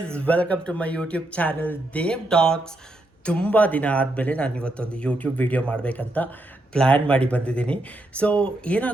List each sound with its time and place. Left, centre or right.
0.0 s a man's voice: left